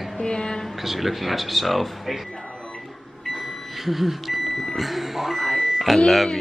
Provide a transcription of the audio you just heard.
Yeah. Because you're looking at yourself. I love